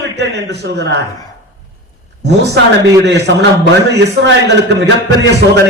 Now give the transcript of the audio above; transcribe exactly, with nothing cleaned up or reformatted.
விட்டேன் என்று சொல்கிறார். மூசா நபியுடைய சமணம் பனு இஸ்ராயல்களுக்கு மிகப்பெரிய சோதனை.